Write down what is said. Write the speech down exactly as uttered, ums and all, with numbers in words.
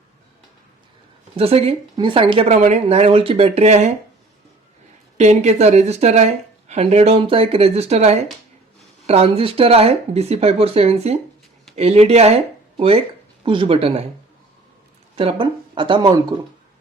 जसं की मी सांगितल्याप्रमाणे नाईन व्होल्टची बॅटरी आहे, टेन केचा रेजिस्टर आहे, हंड्रेड ओमचा एक रेजिस्टर आहे, ट्रान्झिस्टर आहे B C five four seven C, L E D आहे व एक पुश बटन आहे. तर आपण आता माउंट करू.